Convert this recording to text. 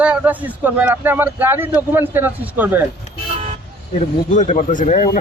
ওটা সিজ করবেন, আপনি আমার গাড়ির ডকুমেন্টস কেন সিজ করবেন? এটা বুঝাইতে পারতেছি না।